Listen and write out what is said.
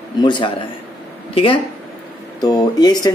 मुरझा रहा है। ठीक है, तो ये।